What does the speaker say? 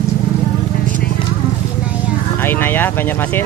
Al-Inayah Banjarmasin.